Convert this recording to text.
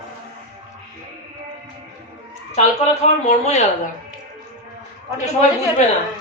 চালকলা খাওয়ার মর্মই আলাদা, সবাই বুঝবে না।